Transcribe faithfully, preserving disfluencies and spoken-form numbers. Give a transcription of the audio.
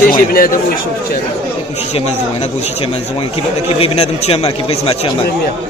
يجي بنادم ويشوف الثمن. يكون شي ثمن زوين، أقول شي ثمن زوين، كيبغي بنادم الثمن، كيبغي يسمع الثمن.